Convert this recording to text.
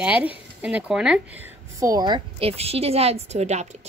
Bed in the corner for if she decides to adopt a